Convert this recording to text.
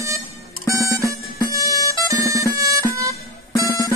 (no speech)